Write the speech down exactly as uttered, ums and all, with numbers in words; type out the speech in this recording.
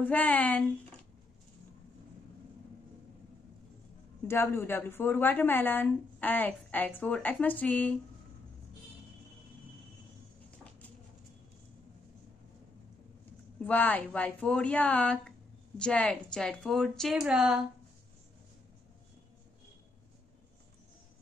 Van. W, W for watermelon. X, X for Xmas tree. Y, Y for yak. Z, Z for zebra.